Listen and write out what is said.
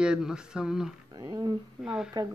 Jednostavno. Malo.